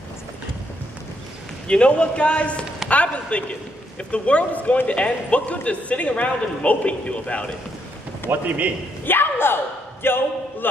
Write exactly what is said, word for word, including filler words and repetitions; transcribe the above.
You know what, guys? I've been thinking, if the world is going to end, what good does sitting around and moping do about it? What do you mean? YOLO! Yo-lo.